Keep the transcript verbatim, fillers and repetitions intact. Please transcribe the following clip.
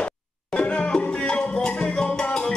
Era un tiro conmigo palo.